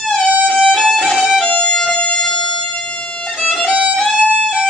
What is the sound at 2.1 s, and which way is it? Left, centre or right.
Music, centre.